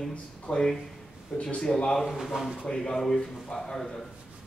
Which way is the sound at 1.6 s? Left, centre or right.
Centre.